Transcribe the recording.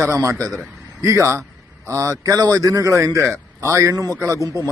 ಮಾಡ್ತಾ ಇದ್ದಾರೆ. ಈಗ ಕೆಲವು ದಿನಗಳ ಹಿಂದೆ ಆ ಹೆಣ್ಣು ಮಕ್ಕಳ ಗುಂಪು.